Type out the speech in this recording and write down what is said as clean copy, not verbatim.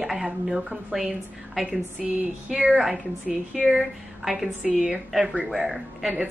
I have no complaints. I can see here, I can see here, I can see everywhere, and it's